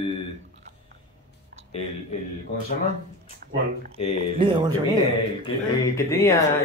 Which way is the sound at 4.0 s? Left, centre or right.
Centre.